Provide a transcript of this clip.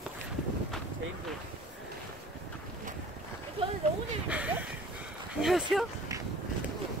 저는 너무 재밌는데? 안녕하세요.